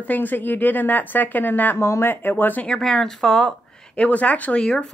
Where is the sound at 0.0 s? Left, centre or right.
Left.